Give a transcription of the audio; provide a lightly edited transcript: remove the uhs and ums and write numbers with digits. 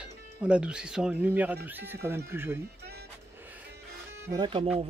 En l'adoucissant, une lumière adoucie, c'est quand même plus joli. Voilà comment on